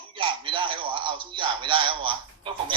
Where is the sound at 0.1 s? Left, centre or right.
Centre.